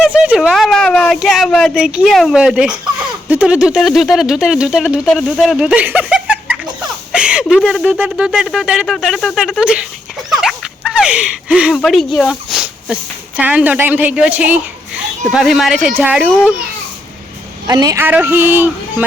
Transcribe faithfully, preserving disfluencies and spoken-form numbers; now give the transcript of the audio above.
શું છે? વાહ વાહ વાહ, ક્યાં બાત હે, ક્યાં બાત હે. ધુતર ધુતર ધુતર ધુતર ધુતર ધુતર ધુતર ધુતર ધુતર ધુતર ધુતર ધુતર ધુતર ધુતર ધુતર પડી ગયો. સાંજનો ટાઈમ થઈ ગયો છે, તો ભાભી મારે છે ઝાડુ અને આરોહી.